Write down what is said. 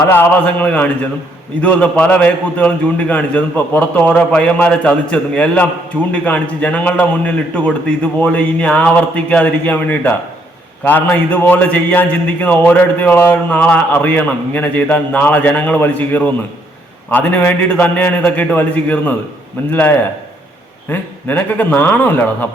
പല ആഭാസങ്ങൾ കാണിച്ചതും ഇതുപോലത്തെ പല വേക്കൂത്തുകളും ചൂണ്ടിക്കാണിച്ചതും പുറത്ത് ഓരോ പയ്യന്മാരെ ചതിച്ചതും എല്ലാം ചൂണ്ടിക്കാണിച്ച് ജനങ്ങളുടെ മുന്നിൽ ഇട്ടുകൊടുത്ത് ഇതുപോലെ ഇനി ആവർത്തിക്കാതിരിക്കാൻ വേണ്ടിയിട്ടാണ്. കാരണം ഇതുപോലെ ചെയ്യാൻ ചിന്തിക്കുന്ന ഓരോരുത്തരോടും നാളെ അറിയണം, ഇങ്ങനെ ചെയ്താൽ നാളെ ജനങ്ങൾ വലിച്ചു കീറുമെന്ന്. അതിന് വേണ്ടിയിട്ട് തന്നെയാണ് ഇതൊക്കെ ഇട്ട് വലിച്ചു കീറുന്നത്. മനസ്സിലായ? നിനക്കൊക്കെ നാണമല്ലടാ.